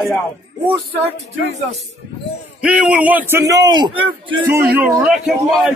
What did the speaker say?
I am. Who sent Jesus? He will want to know, do you recognize?